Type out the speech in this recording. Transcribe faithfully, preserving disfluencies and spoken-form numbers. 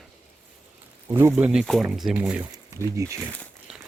Улюблений корм зимою лідічі.